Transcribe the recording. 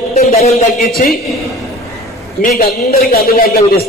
మొత్తం ధరలు తగ్గించి మీకు అందరికీ అందుబాటులో తెస్తాం.